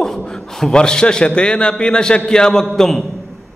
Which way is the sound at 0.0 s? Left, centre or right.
Centre.